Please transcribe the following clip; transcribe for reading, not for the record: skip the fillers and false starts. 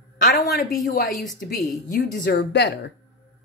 I don't want to be who I used to be. You deserve better.